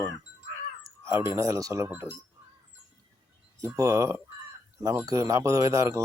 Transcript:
அப்படின்னு அதில் சொல்லப்பட்டிருக்கு. இப்போது நமக்கு 40 வயதாக இருக்கலாம்.